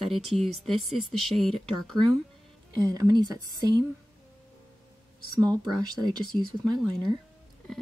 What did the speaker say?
Decided to use, this is the shade Darkroom, and I'm gonna use that same small brush that I just used with my liner.